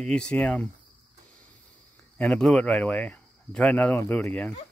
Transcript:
ECM, and it blew it right away. I tried another one, blew it again.